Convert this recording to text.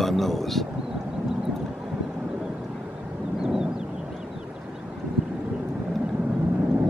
On those.